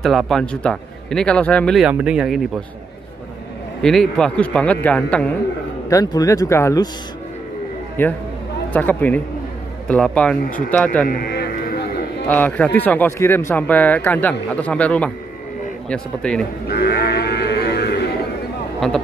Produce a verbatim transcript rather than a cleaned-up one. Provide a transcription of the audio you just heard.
delapan juta. Ini kalau saya milih yang mending yang ini, Bos. Ini bagus banget, ganteng, dan bulunya juga halus. Ya, cakep ini. delapan juta dan uh, gratis ongkos kirim sampai kandang atau sampai rumah. Ya, seperti ini. Mantap.